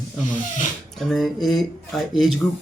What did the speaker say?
આમાં. અને એ આ એજ ગ્રુપ.